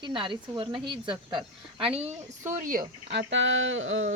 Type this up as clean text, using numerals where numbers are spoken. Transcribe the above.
की नारी सुवर्ण ही जगतात. आणि सूर्य आता.